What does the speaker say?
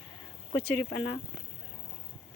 কচুরিপানা।